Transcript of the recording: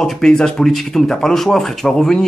Du paysage politique et tout, mais t'as pas le choix, frère, tu vas revenir.